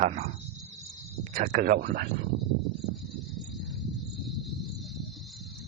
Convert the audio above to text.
చక్కగా ఉండాలి.